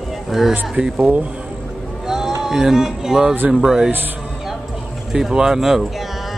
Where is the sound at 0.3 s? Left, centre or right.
Centre.